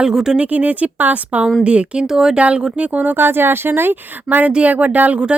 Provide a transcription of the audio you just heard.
ডাল ঘুটনি কিনেছি 5 পাউন্ড দিয়ে, কিন্তু ওই ডাল ঘুটনি কোনো কাজে আসে নাই। মানে দুই একবার ডাল ঘুটা।